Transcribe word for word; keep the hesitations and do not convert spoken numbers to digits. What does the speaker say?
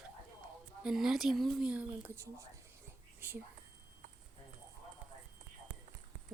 Ben neredeyim oğlum ya? Ben kaçıncı?